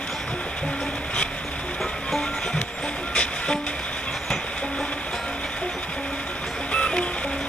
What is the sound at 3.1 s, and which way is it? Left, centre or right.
Music, left.